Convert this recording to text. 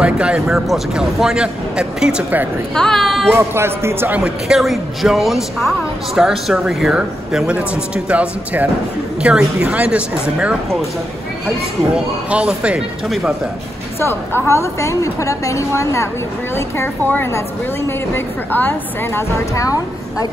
White Guy in Mariposa, California at Pizza Factory. Hi. World-class pizza. I'm with Carrie Jones. Hi. Star server here. Been with it since 2010. Carrie, behind us is the Mariposa High School Hall of Fame. Tell me about that. So, our Hall of Fame, we put up anyone that we really care for and that's really made it big for us and as our town. Like